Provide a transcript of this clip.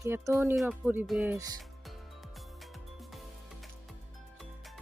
এত নীরব পরিবেশ।